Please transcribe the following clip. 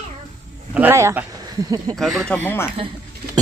Đây à? Khởi có trong mong mà.